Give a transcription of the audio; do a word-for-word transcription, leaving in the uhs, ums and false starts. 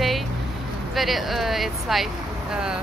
But it, uh, it's like uh,